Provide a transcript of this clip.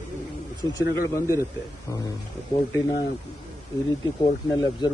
ಸೂಚನೆಗಳು ಬಂದಿರುತ್ತೆ. ಕೋರ್ಟಿನ ಈ ರೀತಿ ಕೋರ್ಟ್ನಲ್ಲಿ ಅಬ್ಸರ್ವ್.